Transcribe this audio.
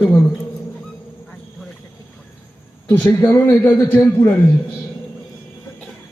পারবে। তো সেই কারণে এটা হচ্ছে টেম্পোরারি জিনিস।